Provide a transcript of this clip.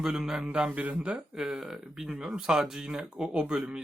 Bölümlerinden birinde bilmiyorum, sadece yine o bölümü.